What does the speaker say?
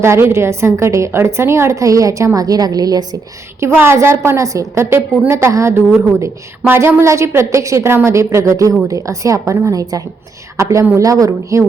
दारिद्र्य, संकटे, अडचणी, अडथळे याच्या मागे लागलेले असेल किंवा आजारपण असेल तर ते पूर्णतः दूर होऊ दे. माझ्या मुलाची प्रत्येक क्षेत्रामध्ये प्रगती होऊ दे, असे आपण म्हणायचं आहे. आपल्या मुलावरून हे.